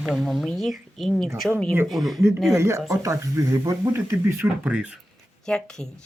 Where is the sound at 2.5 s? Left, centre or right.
Right.